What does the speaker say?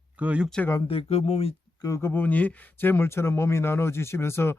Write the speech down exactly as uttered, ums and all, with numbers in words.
그 육체 가운데 그 몸이 그, 그 부분이 제물처럼 몸이 나눠지시면서.